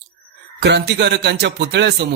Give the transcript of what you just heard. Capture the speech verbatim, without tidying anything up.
क्रांतिकारकांच्या पुतळ्यासमोर.